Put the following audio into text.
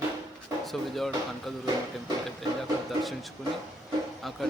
So Vijayawada Kanakadurgamma టెంపుల్కి అయితే వెళ్ళి అక్కడ దర్శించుకుని అక్కడ.